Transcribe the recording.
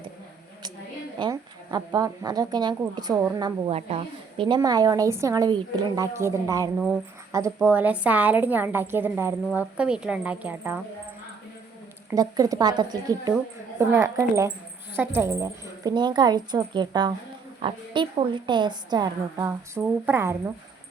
അപ്പം അതൊക്കെ ഞാൻ കൂട്ടി ചോറുണ്ണാൻ പോവാം കേട്ടോ. പിന്നെ മയോണൈസ് ഞങ്ങൾ വീട്ടിലുണ്ടാക്കിയതുണ്ടായിരുന്നു. അതുപോലെ സാലഡ് ഞാൻ ഉണ്ടാക്കിയതുണ്ടായിരുന്നു. അതൊക്കെ വീട്ടിലുണ്ടാക്കിയ കേട്ടോ. ഇതൊക്കെ എടുത്ത് പാത്രത്തിലേക്ക് ഇട്ടു. പിന്നെ കണ്ടില്ലേ, സെറ്റായില്ലേ. പിന്നെ ഞാൻ കഴിച്ചു നോക്കി കേട്ടോ. അടിപൊളി ടേസ്റ്റായിരുന്നു കേട്ടോ, സൂപ്പറായിരുന്നു.